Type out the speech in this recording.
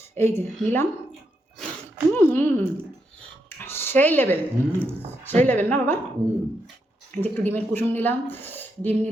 এই যে নিলাম। হুম হুম সেই লেভেল, সেই লেভেল না বাবা? এই যে একটু ডিমের কুসুম নিলাম, ডিম।